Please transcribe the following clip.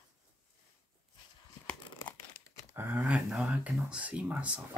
Alright, now I cannot see myself.